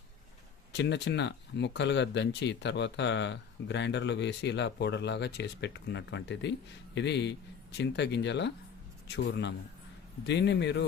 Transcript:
చిన్న చిన్న ముక్కలుగా దంచి తర్వాత గ్రైండర్లో వేసి ఇలా పౌడర్ లాగా చేసి పెట్టుకున్నటువంటిది. ఇది చింతగింజల చూర్ణము. దీన్ని మీరు